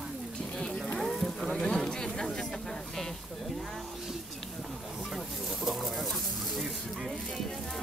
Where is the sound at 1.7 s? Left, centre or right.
Centre.